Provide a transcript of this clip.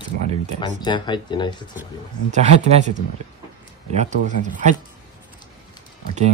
もあるみたいです。ワンチャン入ってない説もあります。ワンチャン入ってない説もある。ありがとうございます。はい。あ、